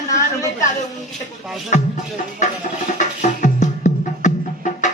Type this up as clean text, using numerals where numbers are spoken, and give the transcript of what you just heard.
நான் நினைத்து அதை உங்ககிட்ட கொடுத்தேன்.